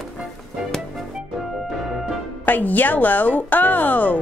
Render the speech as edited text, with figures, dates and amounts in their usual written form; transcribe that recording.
A yellow O.